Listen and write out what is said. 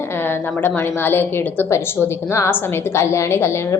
നമ്മുടെ മണിമാലയൊക്കെ എടുത്ത് പരിശോധിക്കുന്നു. ആ സമയത്ത് കല്യാണിയുടെ.